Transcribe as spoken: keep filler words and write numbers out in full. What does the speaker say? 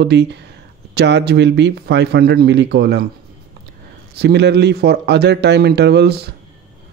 The charge will be five hundred millicoulomb. Similarly, for other time intervals.